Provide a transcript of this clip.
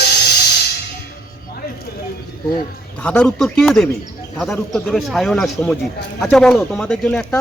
তো ধাঁধার উত্তর কে দেবে? ধাঁধার উত্তর দেবে সায়ন আর সমজিৎ। আচ্ছা বলো, তোমাদের জন্য একটা।